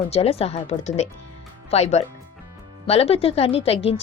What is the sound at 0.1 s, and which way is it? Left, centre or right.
Speech, centre.